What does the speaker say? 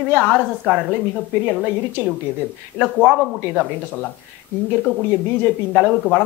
இதுவே RSS காரர்களை மிகப்பெரிய அளவில் எரிச்சல் ஊட்டியது, இல்ல கோபம் ஊட்டியது அப்படின்ட்டு சொல்லலாம். இங்க இருக்கக்கூடிய பிஜேபி இந்த அளவுக்கு.